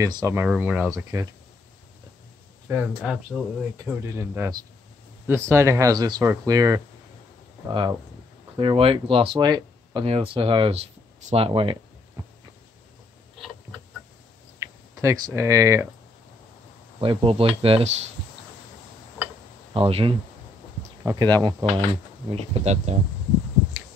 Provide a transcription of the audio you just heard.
Installed my room when I was a kid. Fan's absolutely coated in dust. This side has this sort of clear white, gloss white. On the other side is flat white. Takes a light bulb like this. Halogen. Okay, that won't go in. Let me just put that there.